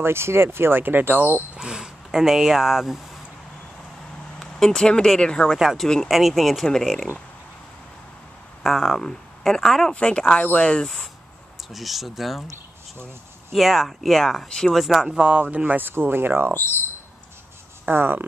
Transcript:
Like, she didn't feel like an adult. Yeah. And they intimidated her without doing anything intimidating. And I don't think I was... So she stood down, sort of? Yeah. She was not involved in my schooling at all.